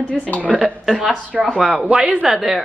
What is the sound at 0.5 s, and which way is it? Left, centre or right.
Speech, centre.